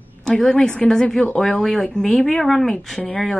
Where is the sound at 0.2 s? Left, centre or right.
Centre.